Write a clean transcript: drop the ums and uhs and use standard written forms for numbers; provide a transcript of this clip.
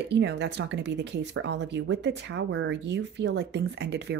You know, that's not going to be the case for all of you. With the Tower, you feel like things ended very